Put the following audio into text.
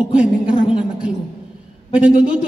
O koya me qarava ga na Kalou. Baleta duadua tu.